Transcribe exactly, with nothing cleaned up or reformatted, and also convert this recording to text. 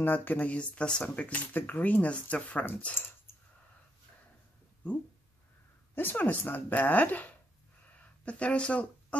Not gonna use this one because the green is different. Ooh, this one is not bad, but there is a, a